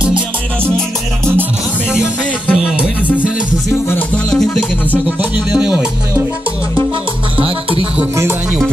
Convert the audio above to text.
Cumbia mera sonidera a medio metro. Buen especial exclusivo para toda la gente que nos acompaña el día de hoy. Ah, crico, qué daño.